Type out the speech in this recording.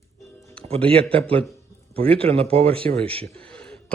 Подає тепле повітря на поверхи вище.